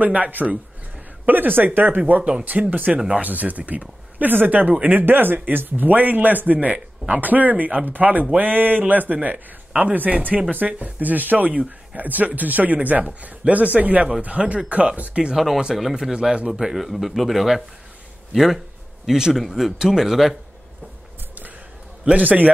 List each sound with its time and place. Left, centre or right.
0.0 s a man's voice: right
1.2 s speech: right
2.0 s a man's voice: right
15.3 s speech: centre
16.0 s speech: centre
19.3 s speech: centre
22.0 s speech: right